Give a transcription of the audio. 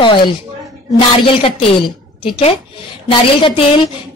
Oil, नारियल का तेल, ठीक है, नारियल का तेल।